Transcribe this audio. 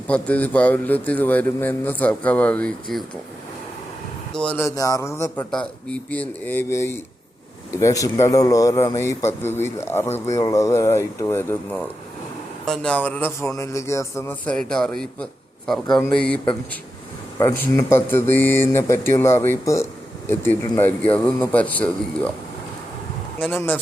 പദ്ധതി പ്രാബല്യത്തിൽ വരുമെന്ന് സർക്കാർ അറിയിച്ചിരുന്നു. അതുപോലെ തന്നെ അർഹതപ്പെട്ട BPL, AAY ration കാർഡുള്ളവരാണ് ഈ പദ്ധതിയിൽ അർഹതയുള്ളവരായിട്ട് വരുന്നത്. തന്നെ അവരുടെ ഫോണിലേക്ക് SMS ആയിട്ട് അറിയിപ്പ്, സർക്കാരിന്റെ ഈ പെൻഷൻ പദ്ധതിനെ പറ്റിയുള്ള അറിയിപ്പ് എത്തിയിട്ടുണ്ടായിരിക്കും. അതൊന്ന് പരിശോധിക്കുക. അങ്ങനെ.